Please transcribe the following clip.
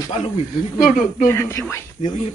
Palo, güey. No, no, no, no. Espérate, güey. Le doy el